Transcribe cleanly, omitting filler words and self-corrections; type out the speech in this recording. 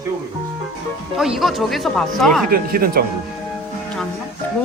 어, 이거 저기서 봤어? 이거 히든 짱구. 아닌가?